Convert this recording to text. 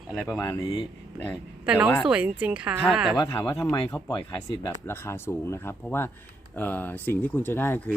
อะไรประมาณนี้ แต่น้องสวยจริงๆค่ะ แต่ว่าถามว่าทำไมเขาปล่อยขายสิทธิ์แบบราคาสูงนะครับ เพราะว่า สิ่งที่คุณจะได้คือ